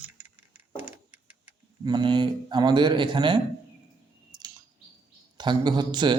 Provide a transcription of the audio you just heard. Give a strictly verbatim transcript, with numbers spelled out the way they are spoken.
মানে আমাদের এখানে থাকবে হচ্ছে।